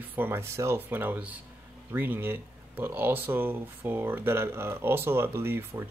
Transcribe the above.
For myself when I was reading it, but also for that I believe for